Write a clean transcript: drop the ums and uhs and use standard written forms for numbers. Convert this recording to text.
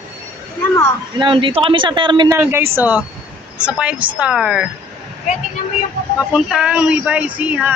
Tingnan mo. Dito kami sa terminal, guys, oh. Sa 5 star. Kaya tingnan mo yung Papuntang Nueva Ecija.